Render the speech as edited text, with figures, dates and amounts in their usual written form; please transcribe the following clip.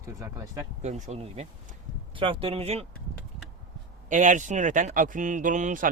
Arkadaşlar, görmüş olduğunuz gibi. Traktörümüzün enerjisini üreten, akünün dolumunu sağlayan.